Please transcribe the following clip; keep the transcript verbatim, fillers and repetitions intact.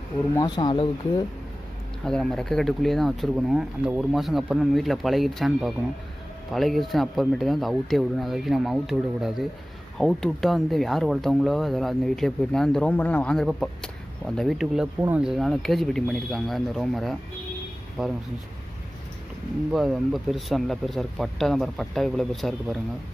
ஒரு மாதம் அளவுக்கு அதை நம்ம ரெக்கை கட்டுக்குள்ளேயே தான் வச்சுருக்கணும். அந்த ஒரு மாதத்துக்கு அப்புறம் நம்ம வீட்டில் பழகிடுச்சான்னு பார்க்கணும். பழகிடுச்சுன்னா அப்புறமேட்டு தான் அதை அவுத்தே விடணும். அது வரைக்கும் நம்ம அவுத்து விடக்கூடாது. அவுத்து விட்டா வந்து யார் வளர்த்தவங்களோ அதெல்லாம் அந்த வீட்டிலே போயிட்டு இந்த ரோமரெல்லாம் நான் வாங்குறப்ப அந்த வீட்டுக்குள்ளே பூனை வந்ததுனால கேஜி பெட்டிங் பண்ணியிருக்காங்க அந்த ரோமரை. பாருங்கள் ஃப்ரெண்ட்ஸ், ரொம்ப ரொம்ப பெருசாக நல்லா பெருசாக இருக்குது. பட்டா தான் பாருங்கள், பட்டா இவ்வளோ பெருசாக இருக்குது பாருங்கள்.